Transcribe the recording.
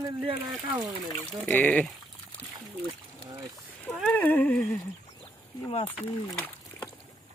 এ কি মাছ।